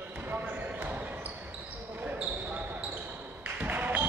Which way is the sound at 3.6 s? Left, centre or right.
Right.